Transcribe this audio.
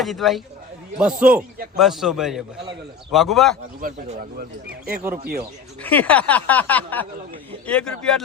જીતભાઈ? 200. 200, બરાબર. વાઘુબા? 1 રૂપિયો. 1 રૂપિયો.